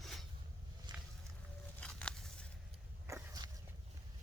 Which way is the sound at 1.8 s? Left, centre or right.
Centre.